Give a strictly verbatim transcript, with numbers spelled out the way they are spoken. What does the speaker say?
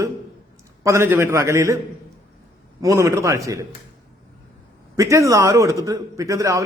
പതിനഞ്ച് മീറ്റർ അകലയിൽ, മൂന്ന് മീറ്റർ താഴ്ചയിൽ. പിറ്റേന്ന് ഇത് ആരോ എടുത്തിട്ട് പിറ്റേന്ന് രാവിലെ.